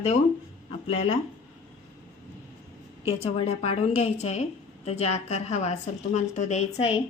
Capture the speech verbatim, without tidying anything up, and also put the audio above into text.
देऊन आपल्याला याच्या वड्या पाडून घ्यायच्या आहे. तर जे आकार हवा असेल तुम्हाला तो द्यायचा आहे.